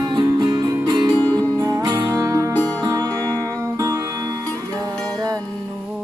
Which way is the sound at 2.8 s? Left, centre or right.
Right.